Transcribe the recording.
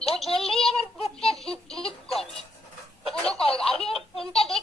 ও বললেই আমার বুকটা ঢিপ ঢিপ করে। কোনো আমি ওর ফোনটা।